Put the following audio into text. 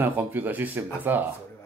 コンピューターシステムでさ。それは。